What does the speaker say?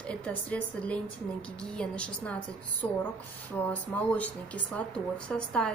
Это средство для интимной гигиены 1640 с молочной кислотой в составе.